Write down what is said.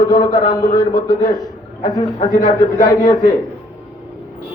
জনতার আন্দোলনের মধ্যে দিয়ে হাসিনার যে বিদায় নিয়েছে।